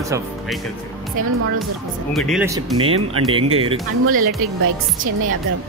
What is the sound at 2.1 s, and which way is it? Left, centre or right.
Speech, centre.